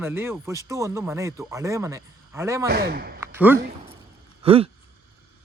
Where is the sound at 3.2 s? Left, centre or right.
Centre.